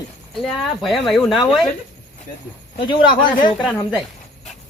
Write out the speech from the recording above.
એટલે આ ભયમ એવું ના હોય. તો જેવું રાખવાનું છે. છોકરાને સમજાય.